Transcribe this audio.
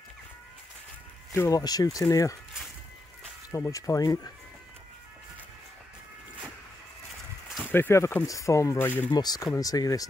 Do a lot of shooting here. Not much point. But if you ever come to Thornborough, you must come and see this